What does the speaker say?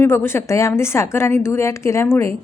तुम्ही बघू शकता, यामध्ये साखर आणि दूध ॲड केल्यामुळे.